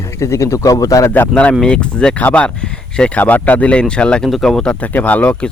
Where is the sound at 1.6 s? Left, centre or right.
Centre.